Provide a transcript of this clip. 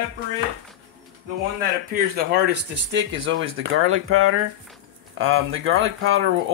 Pepper it. The one that appears the hardest to stick is always the garlic powder. The garlic powder will